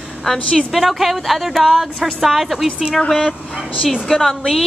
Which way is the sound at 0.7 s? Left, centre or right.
Centre.